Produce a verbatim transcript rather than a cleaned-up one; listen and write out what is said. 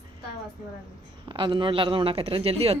ಅದು ನೋಡ್ಲಾರ್ದ ಉಣಾಕತ್ತಿರ ಜಲ್ದಿ.